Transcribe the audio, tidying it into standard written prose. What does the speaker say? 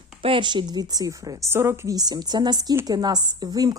Перші дві цифри 48 – це наскільки нас вимкнуто.